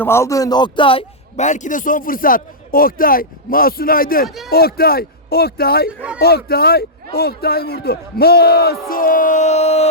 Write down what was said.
Aldı önünde Oktay. Belki de son fırsat. Oktay, Mahsun Aydın. Oktay, Oktay, Oktay, Oktay vurdu. Mahsun!